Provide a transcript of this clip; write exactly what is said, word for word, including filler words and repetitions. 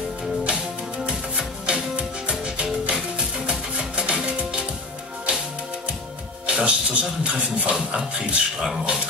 Das Zusammentreffen von Antriebsstrang und